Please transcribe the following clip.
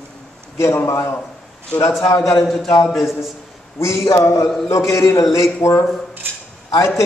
get on my own. So that's how I got into tile business. We located in Lake Worth. I think.